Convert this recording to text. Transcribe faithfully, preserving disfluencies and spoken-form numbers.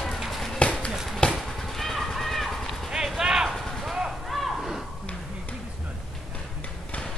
Hey, down!